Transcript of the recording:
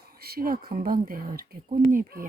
씨가 금방 돼요. 이렇게 꽃잎이.